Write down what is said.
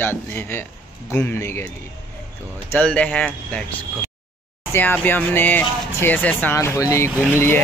जाते हैं घूमने के लिए, तो चलते हैं, let's go. यहाँ भी हमने 6 से 7 होली घूम ली है।